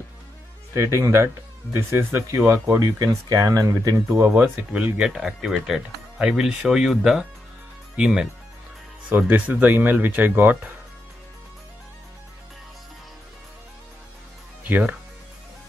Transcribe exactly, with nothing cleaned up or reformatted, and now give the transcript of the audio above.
Stating that this is the Q R code you can scan and within two hours it will get activated. I will show you the email. So this is the email which I got here.